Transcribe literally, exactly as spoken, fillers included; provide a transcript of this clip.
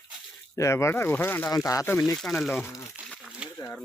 എവിടെ ഗുഹ കണ്ടാവും? താത്ത മുന്നിക്കാണല്ലോ.